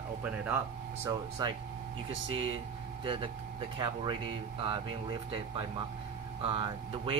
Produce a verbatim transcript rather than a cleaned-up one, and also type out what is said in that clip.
Open it up. So it's like you can see the, the, the cap already uh, being lifted by my, uh, the way.